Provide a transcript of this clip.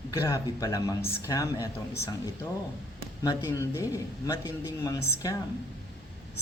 Grabe pala mang scam etong isang ito. Matindi, matinding mang scam.